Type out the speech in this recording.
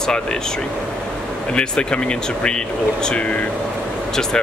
Outside the estuary, unless they're coming in to breed or to just have.